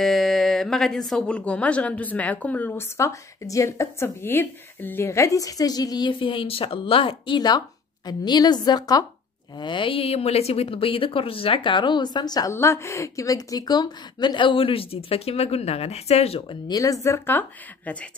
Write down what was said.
ما غادي نصوبوا ال gommage، غندوز معكم الوصفة ديال التبييض اللي غادي تحتاجي ليا فيها ان شاء الله إلى النيله الزرقاء. هاي يا مولاتي بغيت نبيضك ونرجعك عروسه ان شاء الله كما قلت لكم من أول وجديد. فكما قلنا غنحتاجوا النيله الزرقاء.